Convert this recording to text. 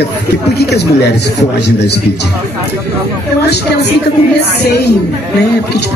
Por que que as mulheres fogem da Speed? Eu acho que elas ficam com receio, né? Porque, tipo,